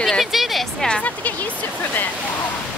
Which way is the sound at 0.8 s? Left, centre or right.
Centre.